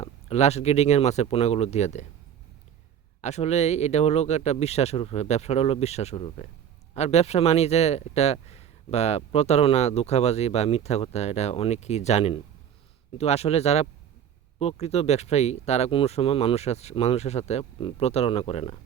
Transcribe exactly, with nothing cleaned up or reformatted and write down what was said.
Last গ্রেডিংয়ের মাছের পোনাগুলো দিয়ে দেয়। আসলে এটা হলো একটা বিশ্বাসের উপরে, ব্যবসাটা হলো বিশ্বাসের উপরে। আর ব্যবসা মানে যে একটা বা প্রতারণা, ধোঁকাবাজি বা মিথ্যা কথা, এটা অনেকেই জানেন। কিন্তু আসলে যারা প্রকৃত ব্যবসায়ী তারা কোনো সময় মানুষের মানুষের সাথে প্রতারণা করে না।